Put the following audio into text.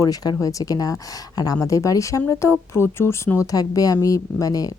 পরিষ্কার হয়েছে কিনা। আর আমাদের বাড়ির সামনে তো প্রচুর স্নো থাকবে, আমি মানে।